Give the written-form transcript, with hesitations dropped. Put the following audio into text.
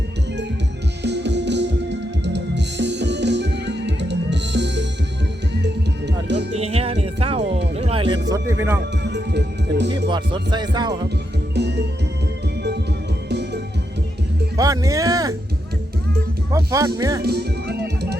ดนตรีแห่นี่เศร้าเล็กน้อยเล่นสดนี่พี่น้อง เป็นคีย์บอร์ดสดใส่เศร้าครับ พอนเนี่ย พ่อพอนเมีย